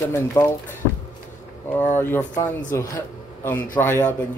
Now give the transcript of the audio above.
Them in bulk, or your funds will dry up and